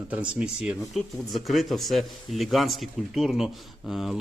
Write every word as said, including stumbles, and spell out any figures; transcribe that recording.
Трансмісії. Ну, тут от закрито все елегантськи, культурно. е,